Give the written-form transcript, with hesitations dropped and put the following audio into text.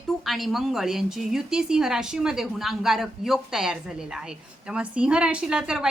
आणि मंगळ यांची युती सिंह राशीमध्ये होऊन अंगारक योग तयार झालेला आहे. त्यामुळे सिंह राशीला तर.